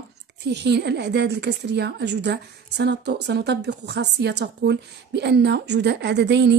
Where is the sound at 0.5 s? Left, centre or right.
Right.